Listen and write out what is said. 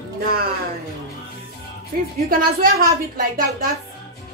Nice. You can as well have it like that. That's.